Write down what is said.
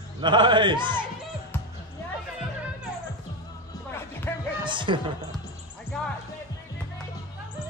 Nice. I got it.